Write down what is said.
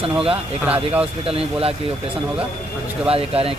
होगा। एक राधिका हॉस्पिटल में बोला कि ऑपरेशन होगा। उसके बाद ये कह रहे हैं।